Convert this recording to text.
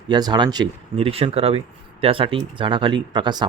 या झाडांचे निरीक्षण करावे. त्यासाठी झाडाखाली प्रकाश.